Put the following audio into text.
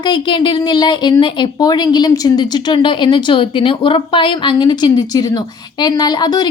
കഴിക്കേണ്ടിയിരുന്നില്ല എന്ന് എപ്പോഴെങ്കിലും ചിന്തിച്ചിട്ടുണ്ടോ എന്ന ചോദ്യത്തിന് ഉറപ്പായും അങ്ങനെ ചിന്തിച്ചിരുന്നു. എന്നാൽ.